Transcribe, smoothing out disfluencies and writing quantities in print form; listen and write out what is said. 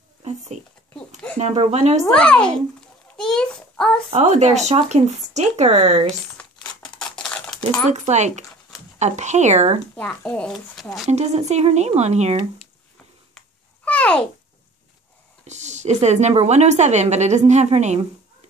Let's see. Number 107. Wait, these are Oh, they're Shopkins stickers. This looks like a pear. Yeah, it is pear. And doesn't say her name on here. Hey! It says number 107, but it doesn't have her name.